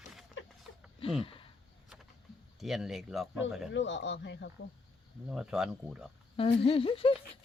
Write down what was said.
เทียนเหล็กหลอกมา ลูก ไปเลย ลูกเอาออกให้ครับปู มันมาสอนกูดอก